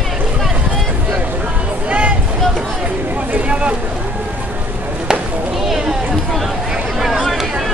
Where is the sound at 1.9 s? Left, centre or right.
Right.